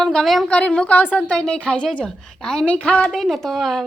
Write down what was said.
ગમે એમ કરીને મુકાવશો ને તો નહીં ખાઈ જજો. આ નહીં ખાવા દઈ ને તો.